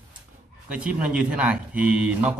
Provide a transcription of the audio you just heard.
Cái chip nó như thế này thì nó.